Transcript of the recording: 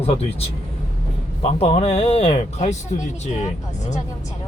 사도 있지. 빵빵하네. 카이스트도 있지. 버스 전용차로.